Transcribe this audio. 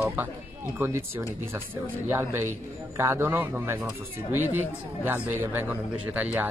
In condizioni disastrose. Gli alberi cadono, non vengono sostituiti, gli alberi che vengono invece tagliati.